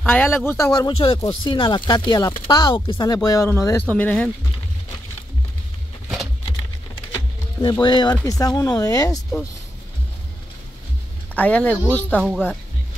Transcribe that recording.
A ella les gusta jugar mucho de cocina, a la Katy y a la Pau. Quizás les voy a llevar uno de estos, miren, gente. Les voy a llevar quizás uno de estos. A ella les gusta jugar.